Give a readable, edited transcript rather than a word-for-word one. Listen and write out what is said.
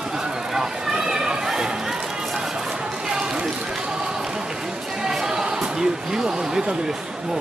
理由はもう明確です。もう。